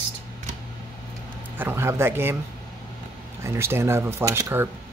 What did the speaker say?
I don't have that game. I understand I have a flash cart.